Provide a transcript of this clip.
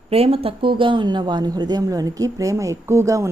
ప్రేమ తక్కువగా ఉన్న వాని హృదయంలోనికి ప్రేమ ఎక్కువగా ఉన్న.